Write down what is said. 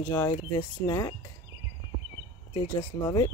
Enjoy this snack. They just love it.